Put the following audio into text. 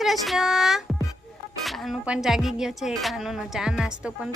કૃષ્ણ. કાનુ પણ જાગી ગયો છે. કાનુનો ચા નાસ્તો પણ.